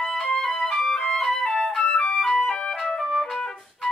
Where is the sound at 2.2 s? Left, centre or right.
Centre.